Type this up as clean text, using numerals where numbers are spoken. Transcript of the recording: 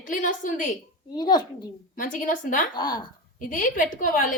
ఎట్లా వస్తుంది? ఇది వస్తుంది. మంచిగా వస్తుందా? ఇది పెట్టుకోవాలి.